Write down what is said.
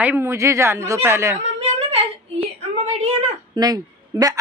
भाई मुझे जाने दो पहले। मम्मी अपने पैसे, ये अम्मा बैठी है ना। नहीं।